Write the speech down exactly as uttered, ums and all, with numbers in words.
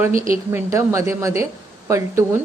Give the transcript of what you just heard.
मी एक मिनटं मध्ये मध्ये पलटवून.